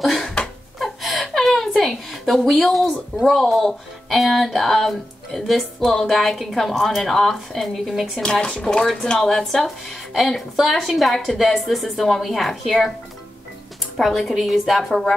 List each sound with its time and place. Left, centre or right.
0.0 s a sound: centre
2.6 s speech: centre
8.2 s speech: centre
13.9 s speech: centre